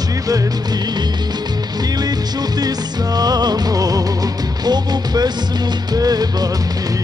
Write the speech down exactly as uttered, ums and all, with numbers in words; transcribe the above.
Živeti ili ću ti samo ovu pesmu pevati.